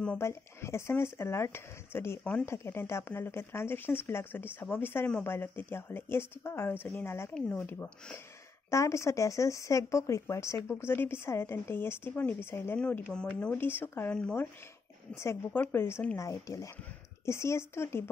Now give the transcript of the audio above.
Mobile SMS alert যদি on থাকে, তেন্তে আপোনালোকে ট্ৰানজেকশ্যনছবিলাক যদি চাব বিচাৰে মোবাইলত, তেতিয়াহ'লে য়েছ দিব আৰু যদি নালাগে ন' দিব। তাৰপিছতে আছে chequebook required. Chequebook যদি বিচাৰে তেন্তে য়েছ দিব, নিবিচাৰিলে ন' দিব। মই ন' দিছোঁ, কাৰণ মোৰ চেকবুকৰ প্ৰয়োজন নাই এতিয়ালৈ। ECSটো দিব।